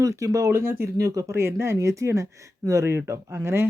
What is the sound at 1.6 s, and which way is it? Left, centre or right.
Speech, right.